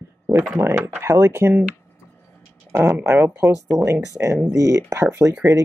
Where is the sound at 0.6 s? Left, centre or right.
Right.